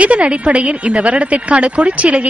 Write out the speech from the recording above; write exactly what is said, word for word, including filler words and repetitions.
இதன் அடிப்படையில் இந்த வருடத்திற்கான கொடிச்சீலையை